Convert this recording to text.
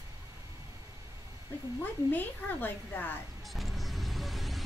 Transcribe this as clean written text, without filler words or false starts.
Like, what made her like that?